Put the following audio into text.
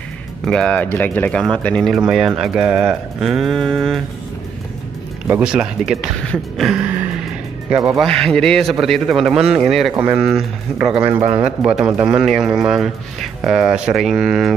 Nggak jelek-jelek amat, dan ini lumayan agak bagus lah dikit. Nggak apa-apa. Jadi seperti itu teman-teman. Ini rekomen banget buat teman-teman yang memang sering.